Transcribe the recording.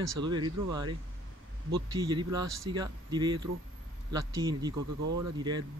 Senza dover ritrovare bottiglie di plastica, di vetro, lattine di Coca-Cola, di Red.